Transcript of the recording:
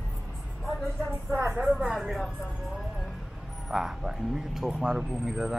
من داشتم این ساعته رو برمی‌رفتم. به به، این می‌گه تخمه رو بو می‌دادن.